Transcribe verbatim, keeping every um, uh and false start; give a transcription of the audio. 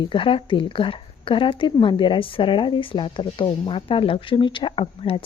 घरातील घर घरातील मंदिरात सरडा दिसला तर तो माता लक्ष्मीच्या आगमनाचा.